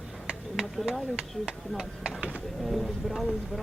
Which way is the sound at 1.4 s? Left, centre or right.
Centre.